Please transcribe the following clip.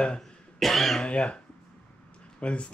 Yeah, when it's